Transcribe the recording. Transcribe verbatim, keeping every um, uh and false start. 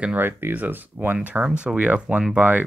Can write these as one term, so we have one by